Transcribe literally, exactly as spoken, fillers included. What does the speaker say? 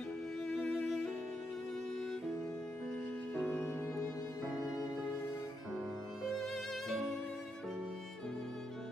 (no speech)